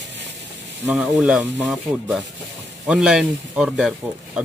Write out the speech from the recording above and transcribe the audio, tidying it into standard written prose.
Mga ulam, mga food ba? Online order po.